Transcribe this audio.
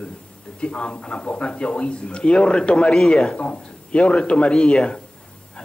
Un important terrorisme. E eu retomaria.